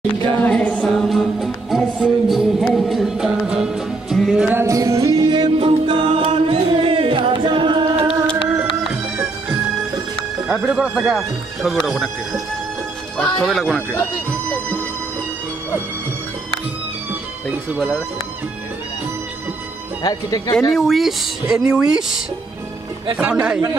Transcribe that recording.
হ্যাঁ, ভিডিও করছ না? ছবি উঠাবো নাকি? ছবি লাগবো নাকি? কিছু বলার আছে? হ্যাঁ, কি? Any wish, any wish? নাই।